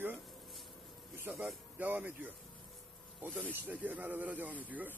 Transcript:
Bu sefer devam ediyor. Odanın içindeki emarelere devam ediyor.